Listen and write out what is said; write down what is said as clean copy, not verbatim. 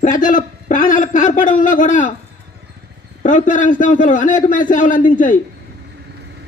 ప్రజల ప్రాణాలు కాపాడడంలో కూడా ప్రభుత్వ రంగ సంస్థలు అనేకమైన సేవలు అందించాయి.